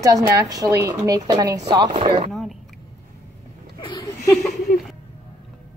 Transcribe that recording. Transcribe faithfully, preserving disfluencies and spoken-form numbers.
Doesn't actually make them any softer. Naughty.